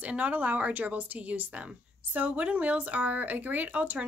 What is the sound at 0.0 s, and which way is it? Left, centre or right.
Speech, right.